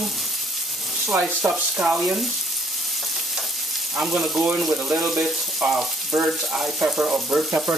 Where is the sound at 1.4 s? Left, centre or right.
Right.